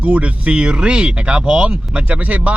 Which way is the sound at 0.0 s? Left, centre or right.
Right.